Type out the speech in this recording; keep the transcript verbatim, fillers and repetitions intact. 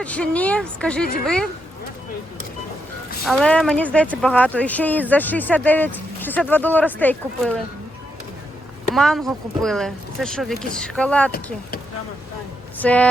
Чи ні, скажіть ви. Але мені здається, багато. І ще і за шістдесят дев'ять, шістдесят два долари стейк купили. Манго купили. Це що, якісь шоколадки? Це.